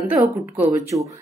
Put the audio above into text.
కుట్టుకోవచ్చు.